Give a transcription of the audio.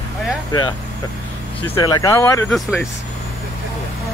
Oh yeah? Yeah. She said like, I wanted this place.